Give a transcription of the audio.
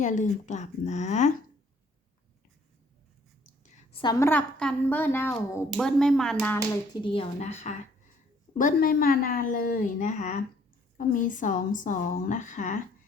อย่าลืมกลับนะ สำหรับกันเบิ้ลนะโอ้โหเบิ้ลไม่มานานเลยทีเดียวนะคะ เบิ้ลไม่มานานเลยนะคะ ก็มี 2 2 นะคะ